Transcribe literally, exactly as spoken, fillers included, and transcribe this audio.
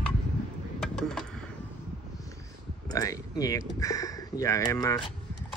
Đây, nhiệt. Giờ em.